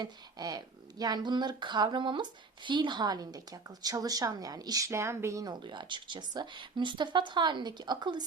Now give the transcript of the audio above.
Yani bunları kavramamız fiil halindeki akıl, çalışan yani işleyen beyin oluyor açıkçası. Müstefat halindeki akıl.